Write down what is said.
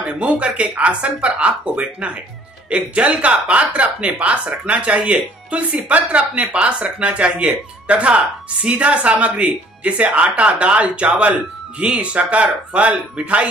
में मुंह करके एक आसन पर आपको बैठना है। एक जल का पात्र अपने पास रखना चाहिए, तुलसी पत्र अपने पास रखना चाहिए तथा सीधा सामग्री जैसे आटा, दाल, चावल, घी, शक्कर, फल, मिठाई।